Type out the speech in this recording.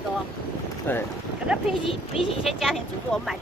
多。对。可能比起一些家庭主妇，我们买。